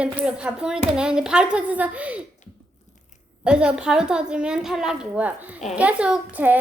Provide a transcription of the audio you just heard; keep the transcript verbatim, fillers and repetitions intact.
앰플로 바풍을 했잖아요. 근데 바로 터져서 그래서 바로 터지면 탈락이고요. 네. 계속 제.